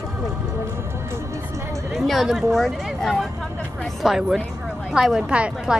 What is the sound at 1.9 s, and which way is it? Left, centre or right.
Speech, centre.